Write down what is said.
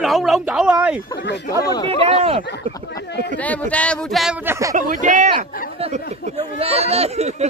Lộn lộn chỗ rồi. Ở bên kia kìa. Tre, bù tre, bù tre, bù tre. Bù tre.